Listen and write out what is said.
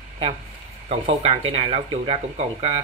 Thấy không? Còn phô càng cây này lau chùi ra cũng còn.